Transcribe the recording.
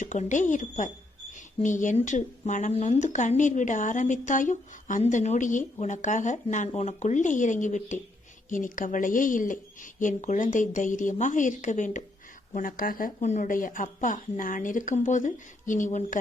கொண்டே இருப்பாய். நீ என்று மனம் நொந்து கண்ணீர் விட ஆரம்பித்தாயோ அந்த நொடியே உனக்காக நான் உனக்குள்ளே இறங்கிவிட்டேன். இனி கவலையே இல்லை. என் குழந்தை தைரியமாக இருக்க வேண்டும். உனக்காக உன்னுடைய அப்பா நான் இருக்கும்போது இனி உன்